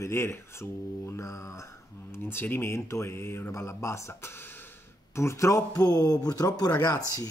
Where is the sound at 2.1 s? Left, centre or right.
Left.